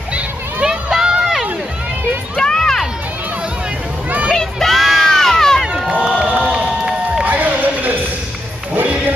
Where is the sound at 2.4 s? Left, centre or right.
Centre.